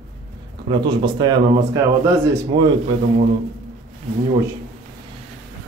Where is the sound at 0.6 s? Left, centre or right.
Centre.